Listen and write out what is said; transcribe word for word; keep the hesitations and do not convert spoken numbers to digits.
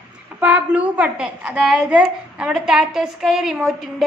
അപ്പോൾ ആ blue button, അതായത് നമ്മുടെ ടാറ്റ സ്കൈ റിമോട്ടിന്റെ.